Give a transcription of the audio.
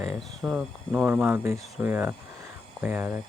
Su normal bir suya koyarıq.